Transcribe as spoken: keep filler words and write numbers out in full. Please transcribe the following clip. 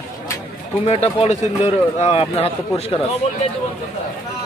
তুমি একটা পলিথিন ধরো, আপনার হাত তো পরিষ্কার আছে।